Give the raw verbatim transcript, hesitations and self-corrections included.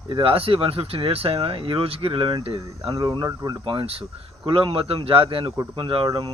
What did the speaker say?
ఇది రాసి one fifteen years అయినా ఈ రోజుకి రిలవెంట్ ఇది. అందులో ఉన్నటువంటి పాయింట్స్, కులం, మతం, జాతి అని కొట్టుకుని చావడము.